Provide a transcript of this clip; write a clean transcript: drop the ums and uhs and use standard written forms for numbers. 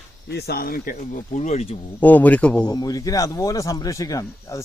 ഈ സാധനം പുഴു അടിച്ചു പോകും. ഓ, മുരുക്ക് പോകും. മുരിക്കിനെ അതുപോലെ സംരക്ഷിക്കണം. അത്.